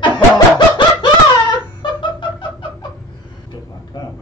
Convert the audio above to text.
Took my time.